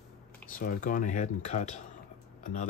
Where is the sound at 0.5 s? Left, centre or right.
Left.